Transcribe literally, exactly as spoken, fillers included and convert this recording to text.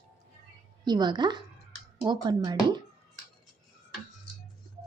ಇವಾಗ ಓಪನ್ ಮಾಡಿ.